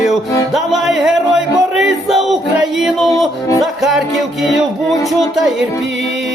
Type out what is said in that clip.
Давай, герой, борись за Україну, за Харків, Київ, Бучу та Ірпінь.